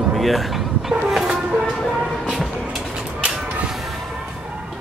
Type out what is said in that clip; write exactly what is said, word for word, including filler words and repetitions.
But yeah.